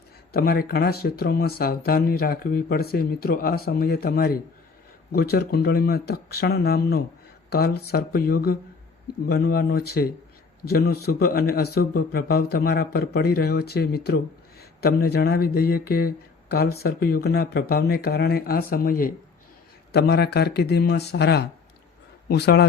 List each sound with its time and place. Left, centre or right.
0.3 s speech: left